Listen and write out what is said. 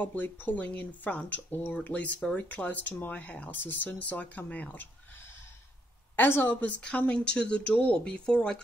Probably pulling in front, or at least very close to my house as soon as I come out. As I was coming to the door, before I could